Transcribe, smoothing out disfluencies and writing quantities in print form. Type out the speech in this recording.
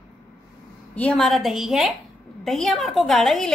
ये हमारा दही है। दही हमारे को गाढ़ा ही।